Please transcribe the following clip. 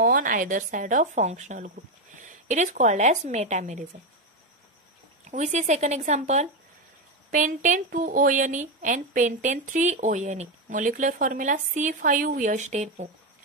On either side of functional group. It is called as metamerism. We see second example, pentane 2-ONE and pentane 3-ONE. Molecular formula C5H10O.